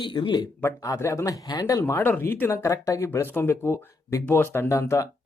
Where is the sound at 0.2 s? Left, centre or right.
Left.